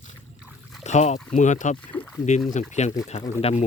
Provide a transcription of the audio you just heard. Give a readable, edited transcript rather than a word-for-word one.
ทอบ มือทอบดินสังเพียงกันคัก ดำ